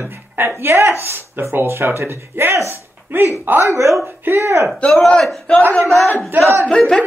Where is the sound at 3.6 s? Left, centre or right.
Right.